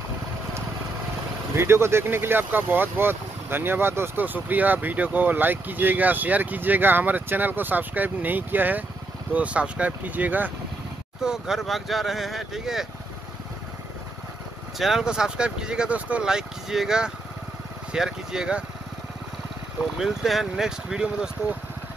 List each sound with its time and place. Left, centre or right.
1.5 s speech: right
11.2 s speech: centre
14.8 s speech: centre
20.0 s speech: centre